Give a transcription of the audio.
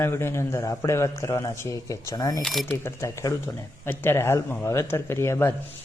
વિડીયોની અંદર આપણે વાત કરવાના છીએ કે ચણાની ખેતી કરતા ખેડૂતોને અત્યારે હાલમાં વાવેતર કર્યા બાદ.